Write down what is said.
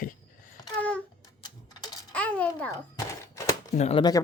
এনে দাও। না, আল্লাহ।